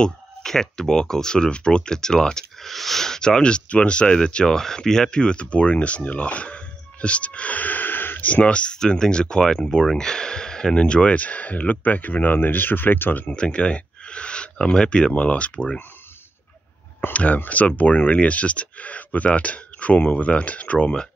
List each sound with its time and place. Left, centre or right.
0.0 s speech: centre
4.5 s speech: centre; by 8.3 s left
8.3 s speech: left
13.4 s speech: left
17.1 s speech: left